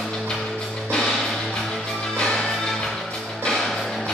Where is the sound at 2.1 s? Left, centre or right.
Centre.